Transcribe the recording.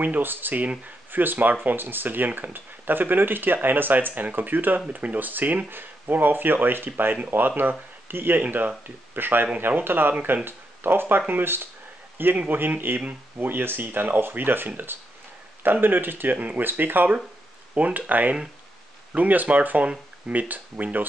Windows 10 für Smartphones installieren könnt. Dafür benötigt ihr einerseits einen Computer mit Windows 10, worauf ihr euch die beiden Ordner, die ihr in der Beschreibung herunterladen könnt, draufpacken müsst, irgendwohin eben, wo ihr sie dann auch wiederfindet. Dann benötigt ihr ein USB-Kabel und ein Lumia Smartphone mit Windows.